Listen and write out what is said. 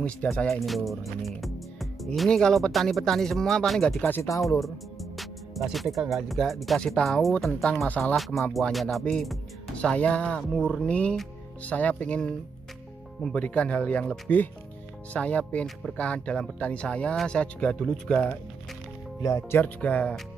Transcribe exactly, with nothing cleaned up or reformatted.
Fungisida saya ini lur. Ini ini kalau petani-petani semua paling nggak dikasih tahu lur, kasih nggak juga dikasih tahu tentang masalah kemampuannya. Tapi saya murni, saya pengen memberikan hal yang lebih, saya pengen keberkahan dalam bertani saya. Saya juga dulu juga belajar juga.